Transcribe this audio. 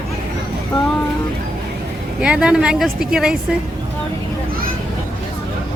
ആ, ഏതാണ് mango sticky rice?